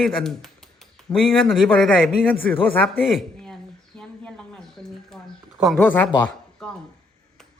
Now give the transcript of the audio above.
อันมีเงินอันนี้บ่ได้มีเงินซื้อโทรศัพท์นี่ แม่นเฮียนหลังนั้นเพิ่นมีก่อน กล่องโทรศัพท์บ่ กล้อง